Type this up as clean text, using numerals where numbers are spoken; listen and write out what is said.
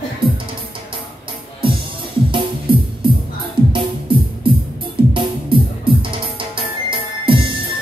(no speech)